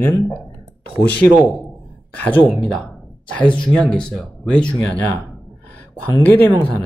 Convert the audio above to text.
도시로 가져옵니다. 자, 여기서 중요한 게 있어요. 왜 중요하냐? 관계대명사는